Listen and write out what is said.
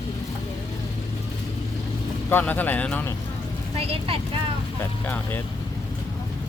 ก้อนละเท่าไหร่นะน้องเนี่ย ไซส์ S 89 89 S.